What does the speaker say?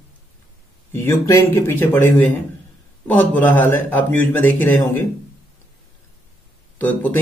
Ukraine के पीछे पड़े हुए हैं। बहुत बुरा हाल है, आप न्यूज में देख ही रहे होंगे। तो पुतिन।